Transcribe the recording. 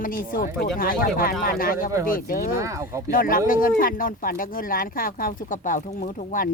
มณีโสต โทษหายอย่าผ่าน มานะอย่ามาเบียดเด้อ นอนหลับได้เงินพัน นอนฝันได้เงินล้าน ข้าวเข้าสู่กระเป๋าทุกมื้อทุกวัน